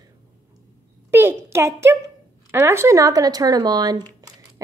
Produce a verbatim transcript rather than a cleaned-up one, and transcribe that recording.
Pikachu. I'm actually not gonna turn him on.